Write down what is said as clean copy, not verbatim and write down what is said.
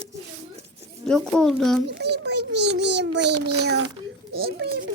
Yok oldum.